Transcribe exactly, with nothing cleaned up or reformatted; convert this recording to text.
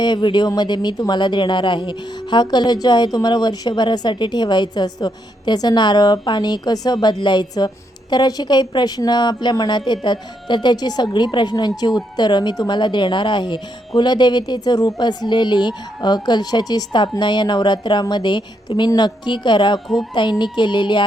या व्हिडिओमध्ये मी तुम्हाला देणार आहे. हा कलश जो आहे तुम्हाला वर्षभरासाठी ठेवायचा असतो. त्याचं नारळ पाणी कसं बदलायचं, तर असे काही प्रश्न आपल्या मनात येतात, तर त्याची सगळी प्रश्नांची उत्तरं मी तुम्हाला देणार आहे. कुलदेवतेचं रूप असलेली कलशाची स्थापना या नवरात्रामध्ये तुम्ही नक्की करा. खूप ताईंनी केलेली आहे.